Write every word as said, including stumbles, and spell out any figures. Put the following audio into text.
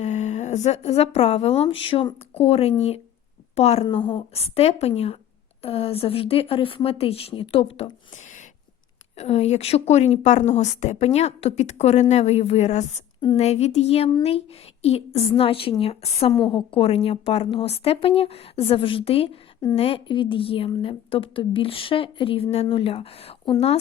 За, за правилом, що корені парного степеня завжди арифметичні. Тобто, якщо корінь парного степеня, то підкореневий вираз невід'ємний і значення самого кореня парного степеня завжди невід'ємне, тобто більше рівне нуля. У нас